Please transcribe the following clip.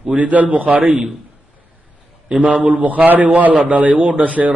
Wulida albukhaariyu, Imaamu lbukhaari waa la dhalay, wuu dhashay.